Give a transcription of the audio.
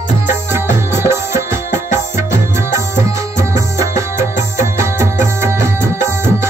(no speech)